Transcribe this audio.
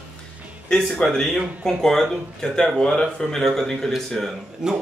Esse quadrinho, concordo que até agora foi o melhor quadrinho que eu li esse ano.